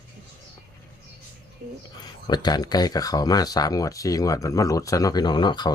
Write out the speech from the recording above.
อาจารย์ไก่กับเขามาสามงวดสี่งวดมันมาหลุดซะเนาะพี่น้องเนาะเขา